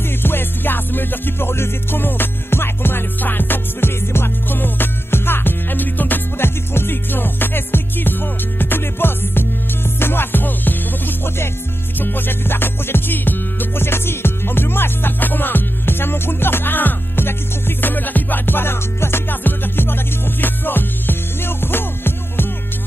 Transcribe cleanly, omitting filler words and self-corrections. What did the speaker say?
C'est West, gars, the Murder Keeper, levier de commande. Mike, on le fan, faut que je le c'est moi qui commande. Ha, un militant de plus pour Dakil conflit, clan. Esprit qui tronc, de tous les boss. C'est moi le front, mon couche protect. Futur projet plus tard, projectile. Le projectile, homme de match, ça pas commun. J'ai mon compte à 1. Dakil conflit, the Murder Keeper est balin. Classique, the Murder Keeper, Dakil conflit, flop. Néo.